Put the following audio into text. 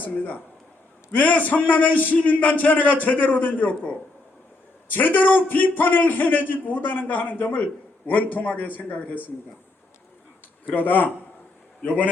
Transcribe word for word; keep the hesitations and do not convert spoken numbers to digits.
습니다. 왜 성남의 시민단체 하나가 제대로 된 게 없고 제대로 비판을 해내지 못하는가 하는 점을 원통하게 생각을 했습니다. 그러다 이번에